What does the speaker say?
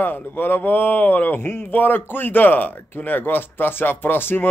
Bora, bora, vambora cuidar, que o negócio tá se aproximando.